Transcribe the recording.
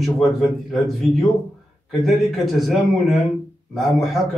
نشوفوا هذا الفيديو كذلك تزامنا مع محاكمة.